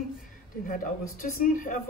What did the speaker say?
Den hat August Thyssen erworben.